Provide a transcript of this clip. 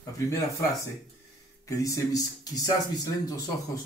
La primera frase que dice: quizás mis lentos ojos.